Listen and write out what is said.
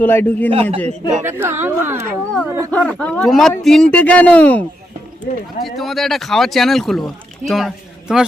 তোলায় ঢুকিয়ে নিয়েছে। তোমার তিনটে কেন? তোমাদের একটা খাওয়ার চ্যানেল খুলবো, তোমরা।